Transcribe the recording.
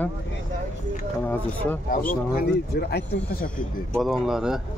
Mana, aziz do'stlar, mashinamizni Aytdim, tashlab ketdi. Balonlari.